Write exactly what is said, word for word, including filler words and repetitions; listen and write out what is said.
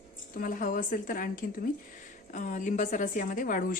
तुम्हाला हवं असेल तर आणखीन तुम्ही लिंबाचा रस यामध्ये वाढवू.